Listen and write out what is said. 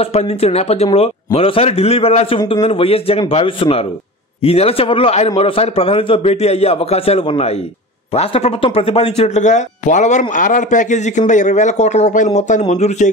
స్పందించిన నేపథ్యంలో మరోసారి ఢిల్లీ వెళ్లాల్సి ఉంటుందని వైఎస్ జగన్ భావిస్తున్నారు. ఈ నెల చివరిలో ఆయన మరోసారి ప్రధానితో భేటీ అయ్యే అవకాశాలు ఉన్నాయి. రాష్ట్ర ప్రభుత్వం ప్రతిపాదించినట్లుగా పోలవరం ఆర్ఆర్ ప్యాకేజీ కింద 20,000 కోట్ల రూపాయల మొత్తాన్ని మంజూరు.